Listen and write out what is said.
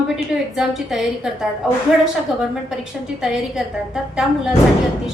Competitive एक्झामची तयारी करतात, अवघड अशा गव्हर्नमेंट परीक्षांची तयारी करतात, तर त्या मुलांसाठी अतिशय.